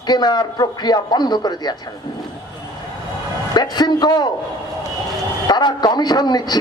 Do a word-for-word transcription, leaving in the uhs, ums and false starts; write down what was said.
কেনার প্রক্রিয়া বন্ধ করে দিয়েছেন। বেক্সিমকো তারা কমিশন নিচ্ছে।